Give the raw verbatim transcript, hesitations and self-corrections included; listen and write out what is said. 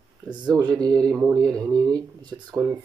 الزوجة ديالي مونيا الهنيني اللي تتسكن.